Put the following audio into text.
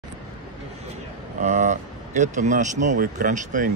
Это наш новый кронштейн.